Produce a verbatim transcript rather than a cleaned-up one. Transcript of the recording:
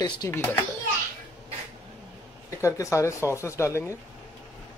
Tasty भी लगता है। करके सारे सॉसेस डालेंगे।